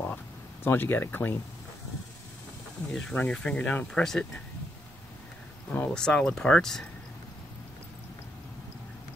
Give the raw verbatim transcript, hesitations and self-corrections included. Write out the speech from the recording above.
Off, as long as you got it clean. You just run your finger down and press it on all the solid parts.